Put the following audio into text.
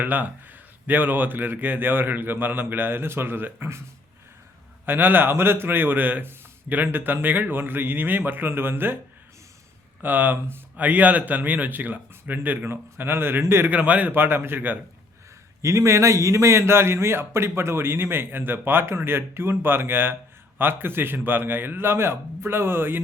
எல்லாம் தேவலோகத்தில் இருக்குது, தேவர்களுக்கு மரணம் கிடையாதுன்னு சொல்கிறது. அதனால் அமிர்தத்தினுடைய ஒரு இரண்டு தன்மைகள், ஒன்று இனிமை, மற்றொன்று வந்து அழியாத தன்மைன்னு வச்சுக்கலாம். ரெண்டு இருக்கணும். அதனால் ரெண்டு இருக்கிற மாதிரி இந்த பாட்டை அமைச்சிருக்காரு. இனிமைனா இனிமை என்றால் இனிமை, அப்படிப்பட்ட ஒரு இனிமை. அந்த பாட்டினுடைய டியூன் பாருங்கள், ஆர்கஸ்ட்ரேஷன் பாருங்கள், எல்லாமே அவ்வளவு.